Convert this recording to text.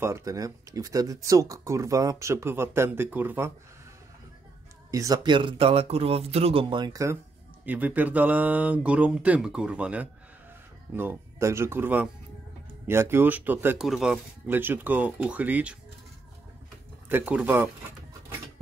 Otwarte, nie? I wtedy cuk, kurwa, przepływa tędy, kurwa. I zapierdala, kurwa, w drugą mańkę. I wypierdala górą dym, kurwa, nie? No, także, kurwa, jak już, to te, kurwa, leciutko uchylić. Te, kurwa,